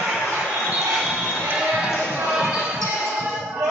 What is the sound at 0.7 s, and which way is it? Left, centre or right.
Basketball bounce, centre.